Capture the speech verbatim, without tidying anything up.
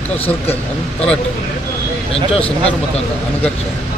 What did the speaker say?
Circle आणि तलाठी यांच्या संगनमतानं अनगरच्या.